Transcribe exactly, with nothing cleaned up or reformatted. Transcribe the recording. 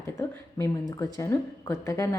తో మీ ముందుకు వచ్చాను. కొత్తగా నా